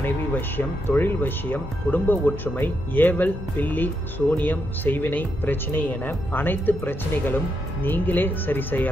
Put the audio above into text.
மனைவி வசியம், தொழில் வசியம், குடும்ப ஒற்றுமை, ஏவல், பில்லி, சூனியம், செய்வினை பிரச்சனை என அனைத்து பிரச்சனைகளும் நீங்களே சரி செய்யலாம்.